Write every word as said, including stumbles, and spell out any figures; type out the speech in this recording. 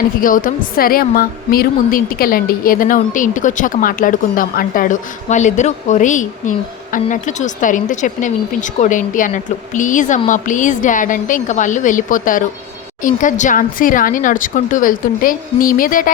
దానికి గౌతమ్ సరే అమ్మా, మీరు ముందు ఇంటికి వెళ్ళండి, ఏదైనా ఉంటే ఇంటికి వచ్చాక మాట్లాడుకుందాం అంటాడు. వాళ్ళిద్దరూ ఒరేయ్ అన్నట్లు చూస్తారు, ఇంత చెప్పినా వినిపించుకోడేంటి అన్నట్లు. ప్లీజ్ అమ్మా, ప్లీజ్ డాడ్ అంటే ఇంకా వాళ్ళు వెళ్ళిపోతారు. ఇంకా ఝాన్సీ రాణి నడుచుకుంటూ వెళ్తుంటే నీ మీద.